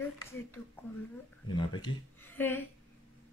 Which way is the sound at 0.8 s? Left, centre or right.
Centre.